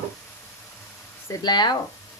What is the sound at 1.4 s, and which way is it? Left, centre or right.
Speech, left.